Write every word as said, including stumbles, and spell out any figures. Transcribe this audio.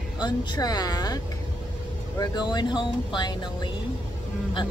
On track. We're going home finally. Mm-hmm. At